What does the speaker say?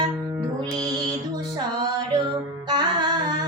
ধূলি ধূসর।